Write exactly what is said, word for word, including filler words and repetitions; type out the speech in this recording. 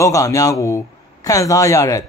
ရောဂါများကိုခံစားရတဲ့။